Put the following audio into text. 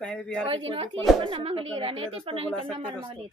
कहीं भी बिहार के कोई भी कोने में सेट करने के लिए दोस्तों बुला सकते हैं दोस्तों।